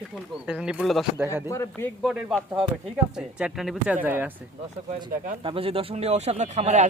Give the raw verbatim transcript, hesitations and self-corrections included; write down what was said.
ফুল গরু। এটা নিপুল দর্শক দেখা দিই। একবারে বিগ বডির বাচ্চা হবে, ঠিক আছে? চারটা নিপুল চার জায়গায় আছে। দর্শক ভাই দেখান। তারপর যে দর্শক নিয়ে অবশ্যই আপনার খামারে।